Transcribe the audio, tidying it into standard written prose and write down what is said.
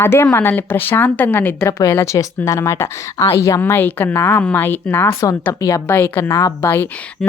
అదే మనల్ని ప్రశాంతంగా నిద్రపోయేలా చేస్తుంది అనమాట. ఈ అమ్మాయి ఇక నా అమ్మాయి, నా సొంతం, ఈ అబ్బాయి ఇక నా అబ్బాయి,